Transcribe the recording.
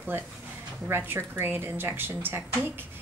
Retrograde injection technique.